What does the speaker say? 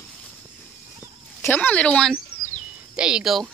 Come on, little one. There you go.